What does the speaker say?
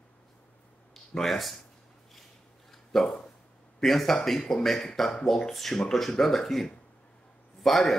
Não é assim. Então, pensa bem como é que tá a tua autoestima. Tô te dando aqui várias